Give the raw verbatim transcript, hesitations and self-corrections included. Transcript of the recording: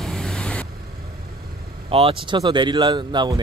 아, 지쳐서 내릴라나 보네.